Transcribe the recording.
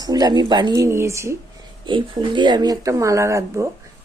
ফুল আমি বানিয়ে নিয়েছি। এই ফুল দিয়ে আমি একটা মালা গাঁথবো।